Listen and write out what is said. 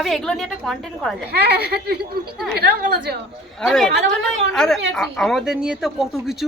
এগুলো নিয়ে একটা কন্টেন্ট করা যায়। হ্যাঁ, তুমি এটাও বলেছো। আরে ভালো ভালো content আরে পেয়েছি। আমাদের নিয়ে তো কত কিছু।